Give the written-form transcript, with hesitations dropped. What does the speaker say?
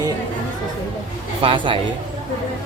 ฟ้าใส